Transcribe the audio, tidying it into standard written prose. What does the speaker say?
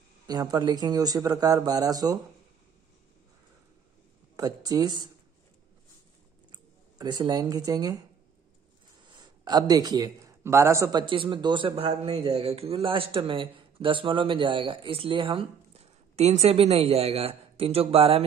यहाँ पर लिखेंगे उसी प्रकार 1225 और ऐसी लाइन खींचेंगे। अब देखिए 1225 में 2 से भाग नहीं जाएगा क्योंकि लास्ट में दशमलव में जाएगा, इसलिए हम 3 से भी नहीं जाएगा, 3 चौक 12 में।